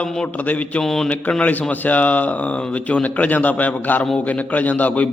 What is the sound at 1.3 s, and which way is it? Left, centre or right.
A man's voice, left.